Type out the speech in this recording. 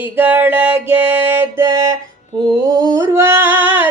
ಗೆದ್ದ ಪೂರ್ವ.